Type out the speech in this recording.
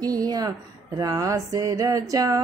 किया रास रचा।